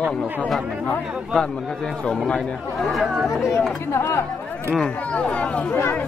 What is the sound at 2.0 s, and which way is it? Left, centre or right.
Speech, centre.